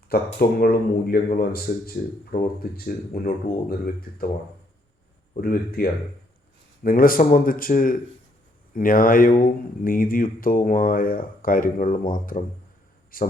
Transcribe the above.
തത്വങ്ങളും മൂല്യങ്ങളും അനുസരിച്ച് പ്രവർത്തിച്ച് മുന്നോട്ട് പോകുന്നൊരു വ്യക്തിത്വമാണ്, ഒരു വ്യക്തിയാണ്. നിങ്ങളെ സംബന്ധിച്ച് ന്യായവും നീതിയുക്തവുമായ കാര്യങ്ങളിൽ മാത്രം.